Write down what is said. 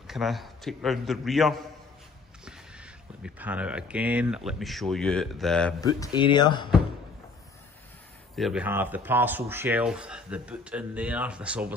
Can I take round the rear? Let me pan out again. Let me show you the boot area. There we have the parcel shelf, the boot in there. This